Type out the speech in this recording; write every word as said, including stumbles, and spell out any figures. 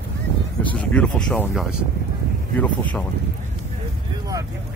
This is a beautiful showing, guys. Beautiful showing.